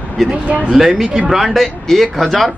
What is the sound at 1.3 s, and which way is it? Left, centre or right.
Speech, centre.